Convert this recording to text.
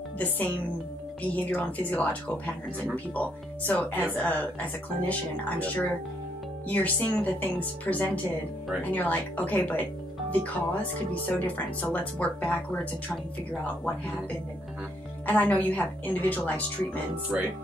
The same behavioral and physiological patterns in people. So as a clinician, I'm sure you're seeing the things presented and you're like, okay, but the cause could be so different. So let's work backwards and try and figure out what happened. And I know you have individualized treatments. Right.